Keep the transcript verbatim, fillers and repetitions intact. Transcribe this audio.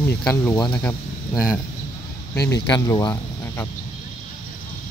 มีกั้นรั้วนะครับนะฮะ ไม่มีกั้นรั้วนะครับ